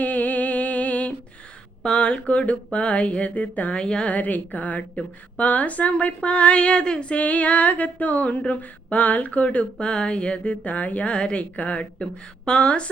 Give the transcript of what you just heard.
பால் கொடுப்பாயது தாயாரை காட்டும், பாசம் வைப்பாயது சேயாக தோன்றும். பால் கொடுப்பாயது தாயாரை காட்டும், பாசம்.